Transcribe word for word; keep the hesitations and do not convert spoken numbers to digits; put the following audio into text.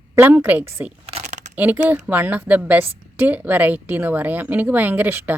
Plum ക്രേക്സി എനിക്ക് one of the best variety എന്ന് പറയാം. എനിക്ക് ഭയങ്കര ഇഷ്ടമാണ്.